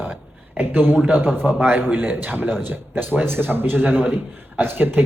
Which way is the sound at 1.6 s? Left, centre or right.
Right.